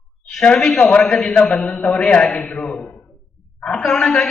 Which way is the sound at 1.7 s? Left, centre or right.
Left.